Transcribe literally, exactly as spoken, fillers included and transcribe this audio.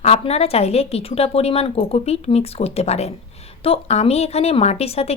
আপনারা চাইলে কিছুটা পরিমাণ কোকোপিট মিক্স করতে পারেন। তো আমি এখানে মাটির সাথে।